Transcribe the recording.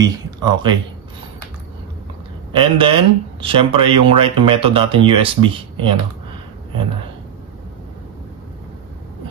Okay. And then, syempre yung write method natin USB. Ayan o. Ayan.